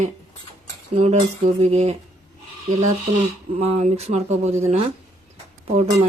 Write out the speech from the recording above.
Noodles ಗೋಬಿಗೆ ಎಲ್ಲದಕ್ಕೂ mix ಮಾಡ್ಕೋಬೋದು ಇದನ್ನು ಪೌಡ್ರ್.